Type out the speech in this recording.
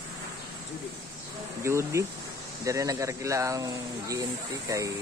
Judy. Dire nag-arkila ang GNC kay.